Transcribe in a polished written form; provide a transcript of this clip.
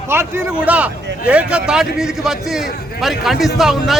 పార్టీలు కూడా ఏకతాటి మీదకి వచ్చి మరి ఖండిస్తా ఉన్నాయి.